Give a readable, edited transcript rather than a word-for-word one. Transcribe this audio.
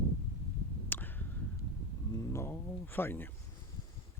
No, fajnie.